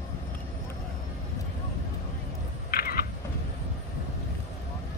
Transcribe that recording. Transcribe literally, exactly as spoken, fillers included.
(no speech)